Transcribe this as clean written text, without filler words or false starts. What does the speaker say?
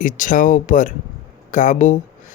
ઈચ્છાઓ પર કાબૂ.